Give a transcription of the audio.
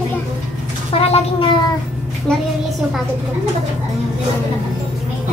Para laging nare-release yung pagod mo.